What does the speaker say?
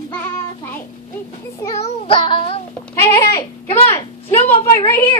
Fight with the snowball. Hey, hey, hey! Come on! Snowball fight right here!